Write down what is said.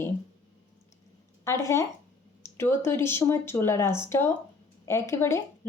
আর হ্যাঁ, ডো তৈরির সময় চুলার আঁচটাও একেবারে।